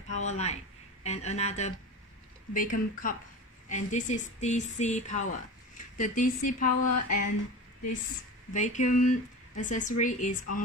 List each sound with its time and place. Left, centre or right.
0.1 s speech: centre
6.7 s speech: left
8.5 s speech: left